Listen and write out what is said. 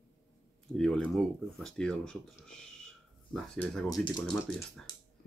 Y digo, le muevo, pero fastidio a los otros. Nah, si le saco crítico le mato y ya está.